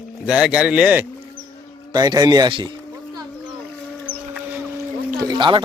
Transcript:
যাই গাড়ি নিয়ে পানি ঠানি নিয়ে আসি। আর।